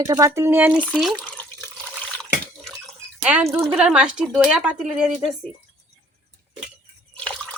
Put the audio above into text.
একটা পাতিল নিয়ে নিছি। এখন দুলদুলার মাছটি দইয়া পাতিলে দিয়ে দিতেছি।